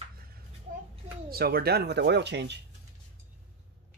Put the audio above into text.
So we're done with the oil change.